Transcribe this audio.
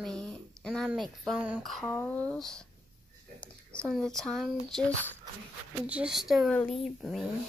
Me and I make phone calls some of the time just to relieve me.